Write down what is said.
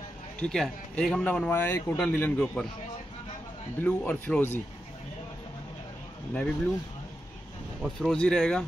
ठीक है। एक हमने बनवाया है कॉटन लीलन के ऊपर, ब्लू और फिरोजी, नेवी ब्लू और फिरोजी रहेगा।